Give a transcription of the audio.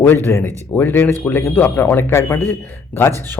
Well drainage. Well drainage করলে কিন্তু আপনার অনেকটা অ্যাডভান্টেজ, গাছ।